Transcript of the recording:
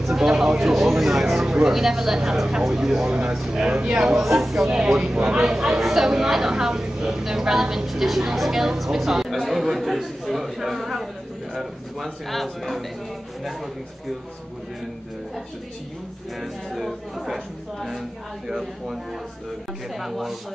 It's about how to organize your work. We never learned how to How you organize your work. Yeah, well, that's So we might not have the relevant traditional skills because I don't want to one thing was networking skills within the team and the profession, and the other point was get more.